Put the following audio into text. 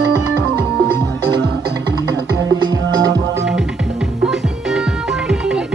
Mata a daina ƙarya babu kyau.